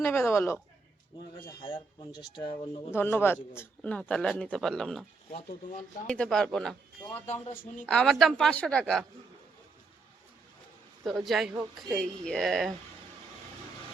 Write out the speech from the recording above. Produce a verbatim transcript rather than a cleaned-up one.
নেবে তো বলো। তোমার কাছে হাজার পঞ্চাশ টাকা করে নেবো। ধন্যবাদ। না, তাহলে আর নিতে পারলাম না। কত তোমার দাম? নিতে পারবো না। তোমার দামটা শুনি। আমার দাম পাঁচশো টাকা। তো যাই হোক, এই আহ,